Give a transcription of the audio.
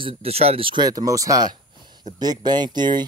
To try to discredit the Most High. The Big Bang Theory.